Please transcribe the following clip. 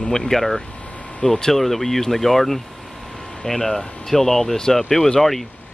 Went and got our little tiller that we use in the garden and tilled all this up. It was already